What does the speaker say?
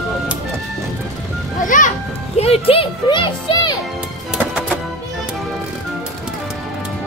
가자! 길티 플래시!